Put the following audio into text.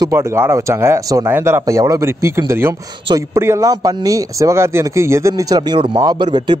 பாட்டுக்கு ஆட வச்சாங்க. ஸோ நயன்தாரா அப்போ எவ்வளோ பெரிய பீக்குன்னு தெரியும். ஸோ இப்படியெல்லாம் பண்ணி சிவகார்த்திகேயனுக்கு எதிர்நீச்சல் அப்படிங்கிற ஒரு மாபெரும் வெற்றி.